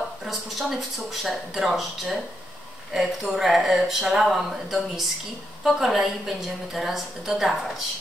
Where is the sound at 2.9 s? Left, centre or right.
Centre.